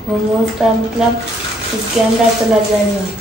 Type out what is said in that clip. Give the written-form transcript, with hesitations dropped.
वो मोस्टा मतलब इसके अंदर चला जाएगा।